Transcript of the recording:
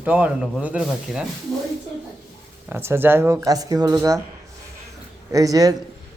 Tomato না হলুদের পাখি না? আচ্ছা যাই হোক, আজকে হলো গা এই যে।